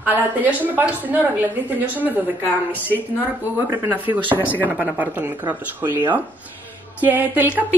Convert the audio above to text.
Αλλά τελειώσαμε πάνω στην ώρα, δηλαδή τελειώσαμε 12:30, την ώρα που εγώ έπρεπε να φύγω σιγά σιγά να πάω να πάρω τον μικρό από το σχολείο. Και τελικά